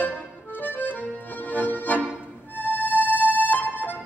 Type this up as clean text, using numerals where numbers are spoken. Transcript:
(no speech)